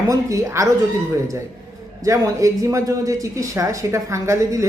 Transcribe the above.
এমনকি আরও জটিল হয়ে যায়। যেমন একজিমার জন্য যে চিকিৎসা সেটা ফাঙ্গালে দিলে